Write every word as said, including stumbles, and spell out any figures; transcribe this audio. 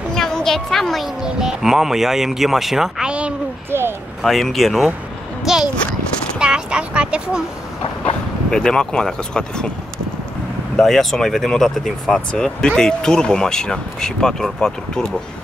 Mi-am înghețat mâinile. Mamă, e A M G mașina? A M G. A M G, nu? Gamer. Dar asta scoate fum. Vedem acum dacă scoate fum. Da, ia să o mai vedem o dată din față. Uite, e turbo mașina. Și patru ori patru turbo.